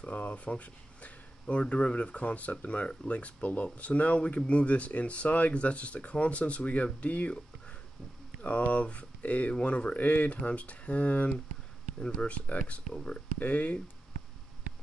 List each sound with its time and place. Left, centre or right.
0.0 s speech: left